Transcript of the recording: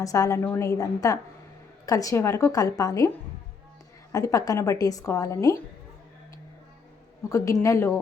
మసాలా, నూనె ఇదంతా కలిసే వరకు కలపాలి. అది పక్కన పట్టేసుకోవాలని. ఒక గిన్నెలో.